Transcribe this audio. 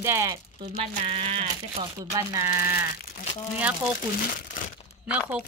แดดตุ๋นบ้านนาไส้กรอกตุ๋นบ้านนา แล้วก็ เนื้อโคขุน เนื้อโค